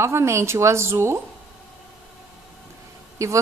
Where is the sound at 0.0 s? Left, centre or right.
Right.